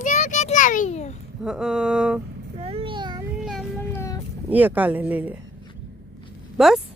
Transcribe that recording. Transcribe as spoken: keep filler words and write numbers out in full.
જો કેટલા વીજુ. હા. મમ્મી, અમને મને એ કાલે લઈ લે બસ.